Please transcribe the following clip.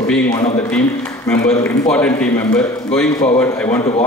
Being one of the team member, important team member. Going forward, I want to walk.